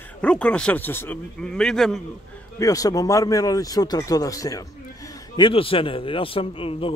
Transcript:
Ruku na srce, idem, bio sam u Marmiri, ali sutra to da snimam. Idu cene, ja sam.